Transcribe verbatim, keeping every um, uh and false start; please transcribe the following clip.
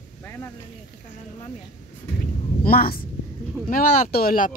Vaya, Marlene, aquí está hablando mami. Más. Me va a dar todo el lápiz.